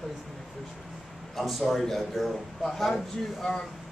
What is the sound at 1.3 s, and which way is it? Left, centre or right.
A man's voice, centre.